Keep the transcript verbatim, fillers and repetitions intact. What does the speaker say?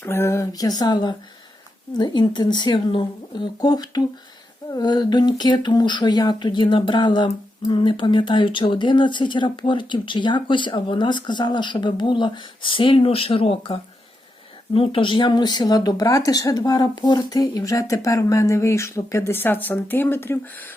В'язала інтенсивну кофту доньки, тому що я тоді набрала, не пам'ятаю, чи одинадцять рапортів, чи якось, а вона сказала, щоб була сильно широка. Ну, тож я мусила добрати ще два рапорти, і вже тепер в мене вийшло п'ятдесят сантиметрів.